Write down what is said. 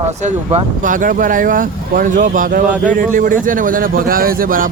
હશે જ ઊભા. ભાગળ પર આવ્યા, પણ જો ભાગળ પર ભીડ એટલી બધી છે ને, બધાને ભગાવે છે બરાબર.